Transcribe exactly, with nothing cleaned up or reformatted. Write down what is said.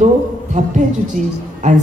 답해주지 않습니다.